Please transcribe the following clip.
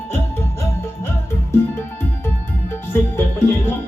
สิ่งแบบบรรยายท่อง